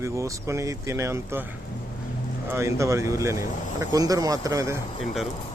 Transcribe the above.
ఇవి కోసుకొని తినే అంత ఇంతవరకు చూడలే నేను. అంటే కొందరు మాత్రమే తింటారు.